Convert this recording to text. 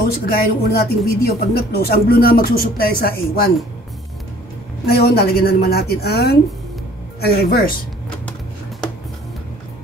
Kagaya ng una nating video, pag nag-close, ang blue na magsusupply sa A1. Ngayon, lalagyan na naman natin ang reverse.